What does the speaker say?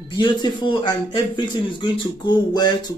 Beautiful and everything is going to go well to.